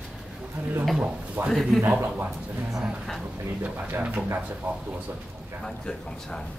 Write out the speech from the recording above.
ถ้าในเรื่องของวันมอบรางวัลใช่ไหมครับอันนี้เดี๋ยวอาจจะโฟกัสเฉพาะตัวส่วนของการบ้านเกิดของฉัน